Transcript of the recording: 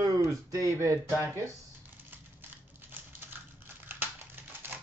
Blues, David Backes.